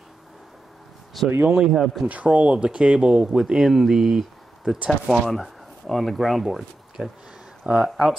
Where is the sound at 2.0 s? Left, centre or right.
Right; by 4.7 s centre.